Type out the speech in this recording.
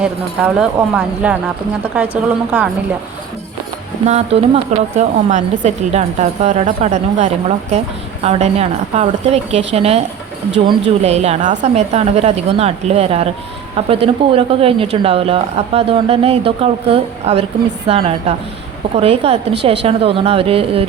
ആയിരുന്നു കേട്ടോ. അവൾ ഒമാനിലാണ്. അപ്പോൾ ഇങ്ങനത്തെ കാഴ്ചകളൊന്നും കാണില്ല. നാത്തൂനും മക്കളൊക്കെ ഒമാനിൽ സെറ്റിൽഡാണ് കേട്ടോ. അപ്പോൾ അവരുടെ പഠനവും കാര്യങ്ങളൊക്കെ അവിടെ തന്നെയാണ്. അപ്പോൾ അവിടുത്തെ വെക്കേഷന് ജൂൺ ജൂലൈയിലാണ്. ആ സമയത്താണ് ഇവരധികവും നാട്ടിൽ വരാറ്. അപ്പോഴത്തേന് പൂരമൊക്കെ കഴിഞ്ഞിട്ടുണ്ടാവുമല്ലോ. അപ്പോൾ അതുകൊണ്ട് തന്നെ ഇതൊക്കെ അവർക്ക് മിസ്സാണ് കേട്ടോ. അപ്പോൾ കുറേ കാലത്തിന് ശേഷമാണ് തോന്നുന്നു അവർ.